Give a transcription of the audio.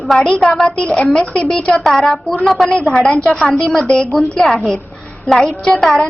वाडी गावातील MSCBच्या तारा पूर्णपणे झाडांच्या फांदीमध्ये गुंतल्या आहेत. लाईटच्या तारां.